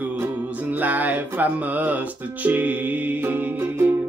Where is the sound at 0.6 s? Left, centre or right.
Right.